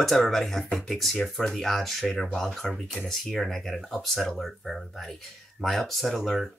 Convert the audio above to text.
What's up, everybody? Half Picks here for the OddsTrader. Wildcard Weekend is here, and I got an upset alert for everybody. My upset alert